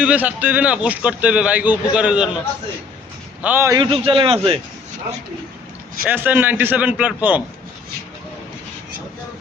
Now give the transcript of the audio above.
ইউটিউবে ছাড়তে হবে না, পোস্ট করতে হবে বাইক উপকারের জন্য। হ্যাঁ, ইউটিউব চ্যানেল আছে, SN97 platform.